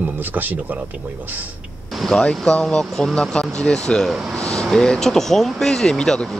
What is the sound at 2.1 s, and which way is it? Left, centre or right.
Speech, centre.